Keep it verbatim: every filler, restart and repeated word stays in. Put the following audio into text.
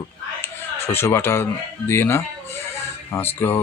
সর্ষে বাটা দিয়ে না আজকে।